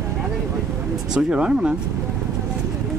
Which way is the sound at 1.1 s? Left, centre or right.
Centre.